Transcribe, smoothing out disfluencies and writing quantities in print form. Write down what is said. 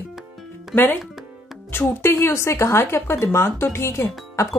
मैंने छूटते ही उससे कहा कि आपका दिमाग तो ठीक है, आपको।